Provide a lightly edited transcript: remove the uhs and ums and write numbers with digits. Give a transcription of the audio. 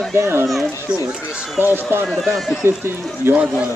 Down and short. Ball spotted about the 50-yard line.